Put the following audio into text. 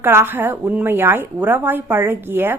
உண்மையாய் உறவாய் பழகிய.